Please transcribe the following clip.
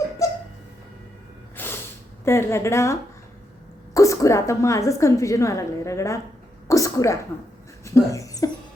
तर रगडा कुस्कुरा, आता माझंच कन्फ्युजन व्हायला लागलंय. रगडा कुस्कुरा, हां. बर.